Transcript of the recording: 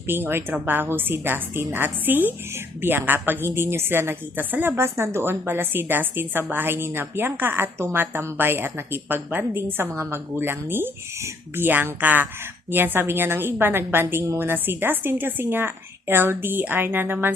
Or trabaho si Dustin at si Bianca. Pag hindi nyo sila nakita sa labas, nandoon pala si Dustin sa bahay ni na Bianca at tumatambay at nakipagbanding sa mga magulang ni Bianca. Yan, sabi nga ng iba, nagbanding muna si Dustin kasi nga LDR na naman.